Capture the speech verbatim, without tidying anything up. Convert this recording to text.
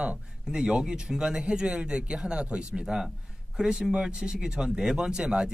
근데 여기 중간에 해줘야 될 게 하나가 더 있습니다. Crash cymbal 치시기 전 네 번째 마디.